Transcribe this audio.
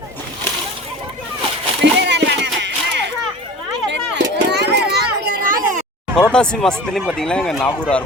புரட்டாசி மாதத்துலேயும் பார்த்தீங்கன்னா எங்கள் நாகூர்.